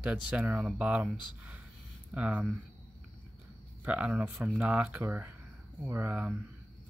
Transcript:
Dead center on the bottoms. I don't know, from knock or.